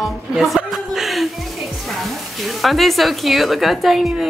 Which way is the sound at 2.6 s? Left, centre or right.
Centre.